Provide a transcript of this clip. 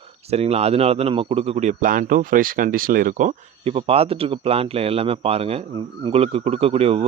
சரிங்களா? அதனால தான் நம்ம கொடுக்கக்கூடிய பிளான்ட்டும் ஃப்ரெஷ் கண்டிஷனில் இருக்கும். இப்போ பார்த்துட்டு இருக்க பிளான்ட்டில் எல்லாமே பாருங்கள், உங்களுக்கு கொடுக்கக்கூடிய ஒவ்வொரு